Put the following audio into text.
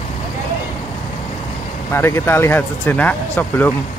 Mari kita lihat sejenak sebelum.